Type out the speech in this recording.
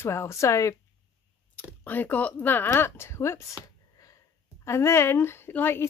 Well, so I got that. Whoops. And then, like you